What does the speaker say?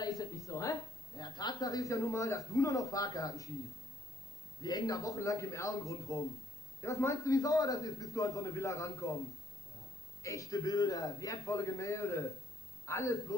Ist es nicht so, hä? Ja, Tatsache ist ja nun mal, dass du nur noch Fahrkarten schießt. Wir hängen da wochenlang im Erlengrund rum. Ja, was meinst du, wie sauer das ist, bis du an so eine Villa rankommst? Ja. Echte Bilder, wertvolle Gemälde. Alles bloß.